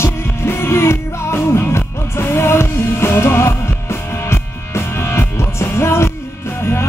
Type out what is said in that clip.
失去希望，我知影你的孤单，我知影你的惊。